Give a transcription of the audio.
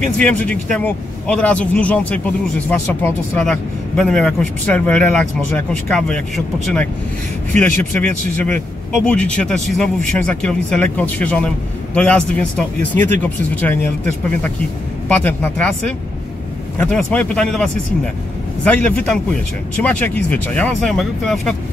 Więc wiem, że dzięki temu od razu w nużącej podróży, zwłaszcza po autostradach, będę miał jakąś przerwę, relaks, może jakąś kawę, jakiś odpoczynek, chwilę się przewietrzyć, żeby obudzić się też i znowu wsiąść za kierownicę lekko odświeżonym do jazdy, więc to jest nie tylko przyzwyczajenie, ale też pewien taki patent na trasy. Natomiast moje pytanie do Was jest inne. Za ile Wy tankujecie? Czy macie jakiś zwyczaj? Ja mam znajomego, który na przykład